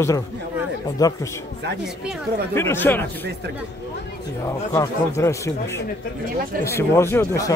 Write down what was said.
Pozdrav. Odakle si? Piroćanac. Jao, kakav dres imaš. Jesi vozio do sada?